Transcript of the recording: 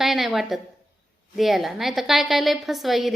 काय नाही वाटत द्यायला, नाही तर काय काय लय फसवागिरी.